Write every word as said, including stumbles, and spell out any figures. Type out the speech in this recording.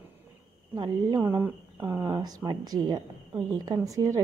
നല്ലോണം സ്മഡ്ജ് ചെയ്യുക. ഈ കൺസീലർ.